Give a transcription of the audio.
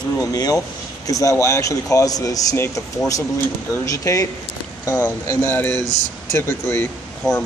Through a meal, because that will actually cause the snake to forcibly regurgitate, and that is typically harmful.